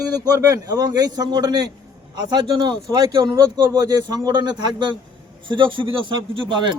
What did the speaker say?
করবেন এবং এই সংগঠনে আসার জন্য সবাইকে অনুরোধ করব যে সংগঠনে থাকবেন, সুযোগ সুবিধা সব কিছু পাবেন।